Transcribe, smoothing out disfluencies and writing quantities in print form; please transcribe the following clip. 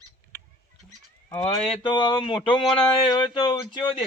હવે એ તો હવે મોટો મોણા એ તો ચેવો.